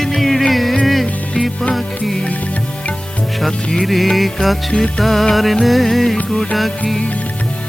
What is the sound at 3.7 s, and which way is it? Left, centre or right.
Music, centre.